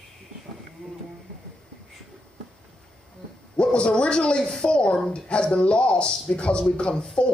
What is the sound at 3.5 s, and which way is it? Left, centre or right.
Speech, left.